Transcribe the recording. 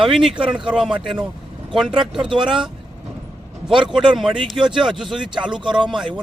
નવીનીકરણ કરવા માટેનો કોન્ટ્રાક્ટર દ્વારા વર્ક ઓર્ડર મળી ગયો છે, હજુ સુધી ચાલુ કરવામાં આવ્યો.